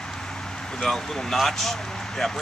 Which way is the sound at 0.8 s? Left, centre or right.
Centre.